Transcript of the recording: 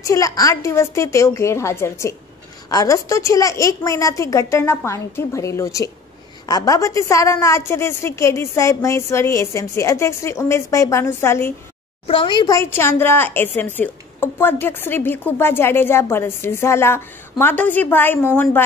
છેલ્લા 8 દિવસથી તેઓ ગેરહાજર છે. આ રસ્તો છેલ્લા એક મહિનાથી ગટરના પાણીથી ભરેલો છે. આ બાબતે શાળાના આચાર્ય શ્રી કેડી સાહેબ મહેશ્વરી, એસએમસી અધ્યક્ષ શ્રી ઉમેશભાઈ ભાનુશાલી, પ્રવીણભાઈ ચાંદ્રા, એસએમસી ઉપાધ્યક્ષ શ્રી ભીખુભા જાડેજા, ભરતસિંહ ઝાલા, માધવજીભાઈ મોહનભાઈ.